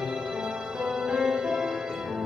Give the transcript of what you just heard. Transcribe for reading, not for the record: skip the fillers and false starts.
(no speech)